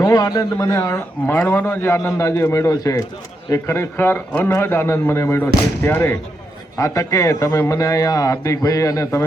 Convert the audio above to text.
આનંદ મને માણવાનો જે આનંદ આજે મળ્યો છે એ ખરેખર અનહદ આનંદ મને મળ્યો છે. ત્યારે આ તકે તમે મને અહીંયા હાર્દિકભાઈ અને તમે.